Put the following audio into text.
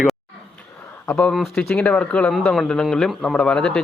അപ്പം സ്റ്റിച്ചിങ്ങിന്റെ വർക്കുകൾ എന്തുണ്ടെങ്കിലും നമ്മുടെ വനജ.